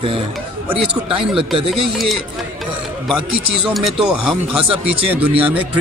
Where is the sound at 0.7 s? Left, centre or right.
Centre.